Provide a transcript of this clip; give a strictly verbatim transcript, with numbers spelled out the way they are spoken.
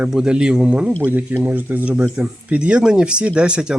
Буде лівому, ну, будь-який можете зробити. Під'єднані всі десять.